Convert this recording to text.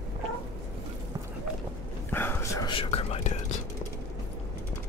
Zero sugar, my dudes.